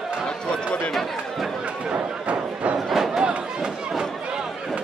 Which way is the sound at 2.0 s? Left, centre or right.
Right.